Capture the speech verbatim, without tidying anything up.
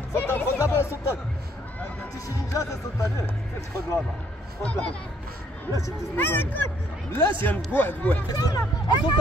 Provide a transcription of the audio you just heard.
سلطان خذ لابا سلطان. درتي شي إنجاز يا سلطان ياك؟ سير خذ لابا، خذ لابا. بلاتي ندوز بلاتي بواحد بواحد. سلطان.